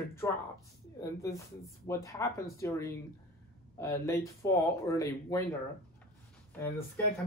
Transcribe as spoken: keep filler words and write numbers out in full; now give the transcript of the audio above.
Drops, and this is what happens during uh, late fall, early winter. And the skeleton.